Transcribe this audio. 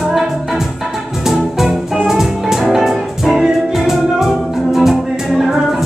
If you don't know, then I'll.